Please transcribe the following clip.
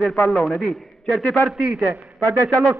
Del pallone, di certe partite, per allo.